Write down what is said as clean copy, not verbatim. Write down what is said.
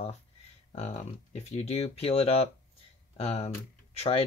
If you do peel it up, try